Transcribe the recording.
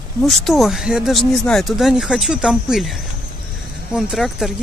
Ну что, я даже не знаю, туда не хочу, там пыль. Вон трактор.